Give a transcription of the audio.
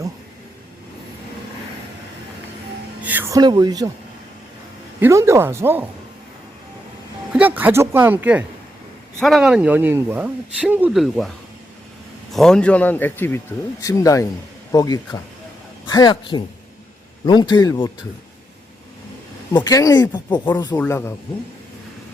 시원해 보이죠? 이런 데 와서 그냥 가족과 함께 사랑하는 연인과 친구들과 건전한 activity, 짚라인, buggy car, kayaking, long tail boat, 뭐 깽레이 폭포 걸어서 올라가고.